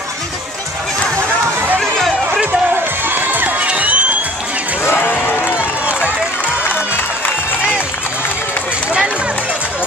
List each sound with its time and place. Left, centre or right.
1.8 s chatter: centre
3.1 s crowd: right
4.8 s a sound: left